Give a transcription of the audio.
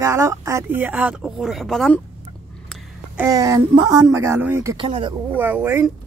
Magaalo aad iyo aada u qurux badan. Ma aan magaalooyinka Canada ugu waaweyn.